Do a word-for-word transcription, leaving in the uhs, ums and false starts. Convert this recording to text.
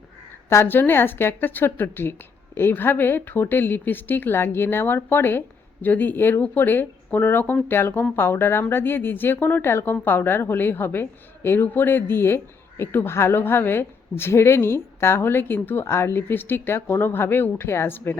তার জন্যে আজকে একটা ছোট্ট ট্রিক। এইভাবে ঠোঁটে লিপস্টিক লাগিয়ে নেওয়ার পরে যদি এর উপরে কোনো রকম ট্যালকম পাউডার আমরা দিয়ে দিই, যে কোনো ট্যালকম পাউডার হলেই হবে, এর উপরে দিয়ে একটু ভালোভাবে ঝেড়ে নিই, তাহলে কিন্তু আর লিপস্টিকটা কোনোভাবে উঠে আসবে না।